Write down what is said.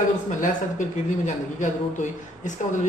अगर उसमें लेस है तो फिर किडनी में जाने की क्या ज़रूरत हुई? इसका मतलब।